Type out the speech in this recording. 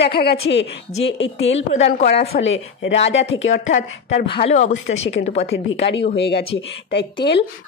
দেখা গেছে যে এই তেল প্রদান করার ফলে রাজা থেকে অর্থাৎ তার ভালো অবস্থা, সে কিন্তু পথের ভিখারিও হয়ে গেছে। তাই তেল।